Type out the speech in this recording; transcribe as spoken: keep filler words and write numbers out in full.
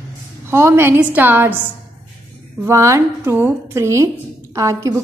How many stars? One, two, three. आपकी book.